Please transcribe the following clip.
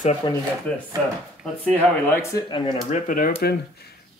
Except when you get this. So let's see how he likes it. I'm gonna rip it open.